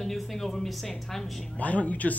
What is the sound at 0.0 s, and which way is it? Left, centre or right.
A woman's voice, centre.